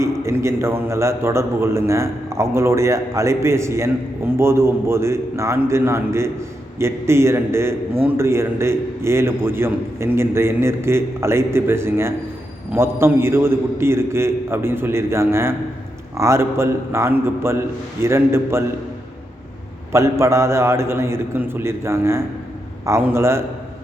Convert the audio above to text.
என்கின்றவங்களை தொடர்பு கொள்ளுங்க. அவங்களுடைய அலைபேசி எண் 9944823270 என்கின்ற எண்ணிற்கு அழைத்து பேசுங்க. மொத்தம் 20 குட்டி இருக்குது அப்படின்னு சொல்லியிருக்காங்க. 6 பல், 4 பல், 2 பல், பல் படாத ஆடுகளும் இருக்குன்னு சொல்லியிருக்காங்க. அவங்கள.